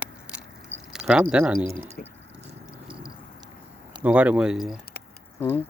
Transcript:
그러면 되나, 니? 노가리 뭐야지? 응?